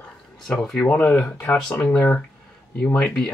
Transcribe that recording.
So if you want to attach something there, you might be